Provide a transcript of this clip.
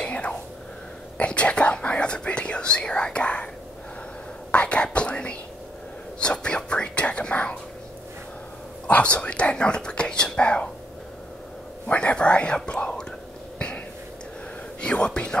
Channel and check out my other videos here I got. I got plenty, so feel free to check them out. Also hit that notification bell whenever I upload. You will be notified.